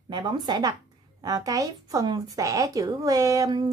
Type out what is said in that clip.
Mẹ Bóng sẽ đặt cái phần xẻ chữ V.